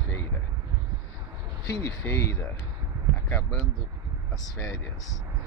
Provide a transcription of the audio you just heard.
Feira. Fim de feira, acabando as férias.